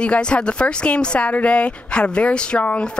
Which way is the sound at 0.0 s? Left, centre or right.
Left.